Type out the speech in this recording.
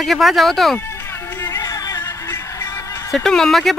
के पास जाओ तो। सिट्टू मम्मा के।